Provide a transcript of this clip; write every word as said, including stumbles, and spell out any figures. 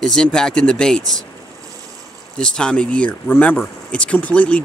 is impacting the baits this time of year. Remember, it's completely